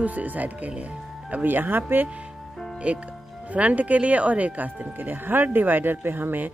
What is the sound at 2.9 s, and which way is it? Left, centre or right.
Speech, right.